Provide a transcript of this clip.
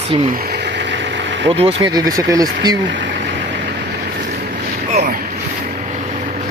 7, від 8 до 10 листків. Ой.